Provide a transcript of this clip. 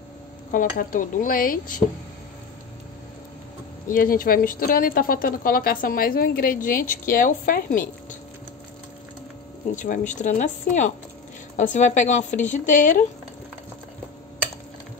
Colocar todo o leite. E a gente vai misturando e tá faltando colocar só mais um ingrediente, que é o fermento. A gente vai misturando assim, ó. Aí você vai pegar uma frigideira.